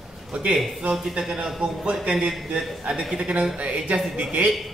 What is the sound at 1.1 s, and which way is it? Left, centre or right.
A man's voice, centre.